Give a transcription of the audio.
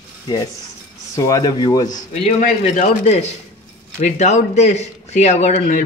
Yes, so are the viewers. Will you make without this? Without this? See, I've got a nail.